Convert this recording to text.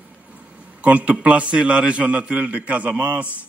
Compte placer la région naturelle de Casamance.